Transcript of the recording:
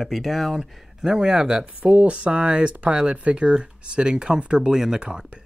Down, and then we have that full-sized pilot figure sitting comfortably in the cockpit.